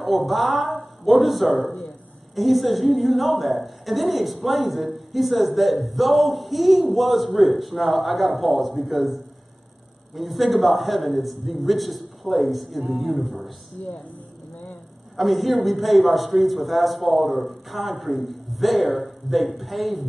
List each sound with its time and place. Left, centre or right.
0.0 s a man's voice: centre
13.8 s speech: left
15.1 s a man's voice: centre